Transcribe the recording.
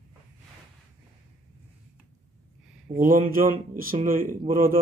G'ulomjon ismli birodar.